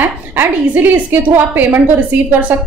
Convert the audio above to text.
है and easily इसके through आप पेमेंट को रिसीव कर सकते।